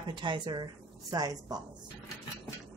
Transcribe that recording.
Appetizer size balls.